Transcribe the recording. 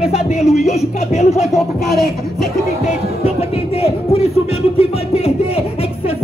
Pesadelo e hoje o cabelo vai volta careca. Cê que me entende, deu pra entender, por isso mesmo que vai perder. É que cê